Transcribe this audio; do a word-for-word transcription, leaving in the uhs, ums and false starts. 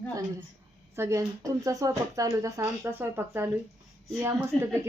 चांगलं सगळ्यां तुमचा स्वयंपाक चालू आहे तसा आमचा स्वयंपाक चालू आहे. या मस्तपैकी.